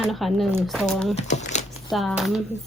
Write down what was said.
เนาะค่ะ หนึ่ง สอง สาม